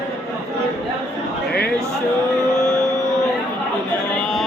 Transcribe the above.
యేసు.